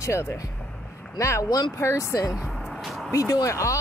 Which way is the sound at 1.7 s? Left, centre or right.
Left.